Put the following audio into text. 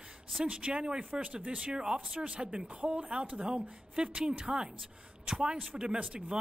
Since January 1st of this year, officers had been called out to the home 15 times, twice for domestic violence.